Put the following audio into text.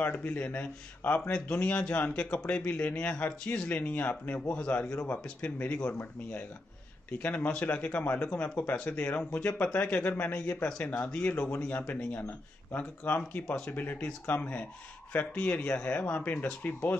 Card भी लेना है, आपने दुनिया जहान के कपड़े भी लेने हैं, हर चीज़ लेनी है आपने, वो 1000 यूरो वापस फिर मेरी गवर्नमेंट में ही आएगा, ठीक है ना। मैं उस इलाके का मालिक हूँ, मैं आपको पैसे दे रहा हूँ। मुझे पता है कि अगर मैंने ये पैसे ना दिए, लोगों ने यहाँ पे नहीं आना, वहाँ के काम की पॉसिबिलिटीज़ कम है, फैक्ट्री एरिया है, वहाँ पे इंडस्ट्री बहुत।